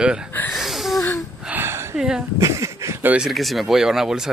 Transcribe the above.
Good. Yeah. Le voy a decir que si me puedo llevar una bolsa.